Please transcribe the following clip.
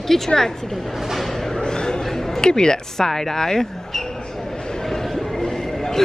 Get your act together. Give me that side eye.